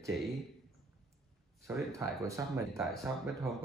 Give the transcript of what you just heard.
Chỉ số điện thoại của shop mình tại shop Best Home.